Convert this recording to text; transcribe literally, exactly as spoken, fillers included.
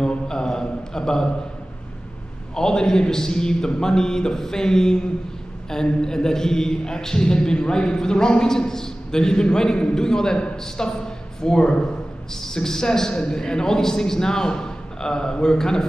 Uh, about all that he had received, the money, the fame, and, and that he actually had been writing for the wrong reasons. That he'd been writing and doing all that stuff for success, and, and all these things now uh, were kind of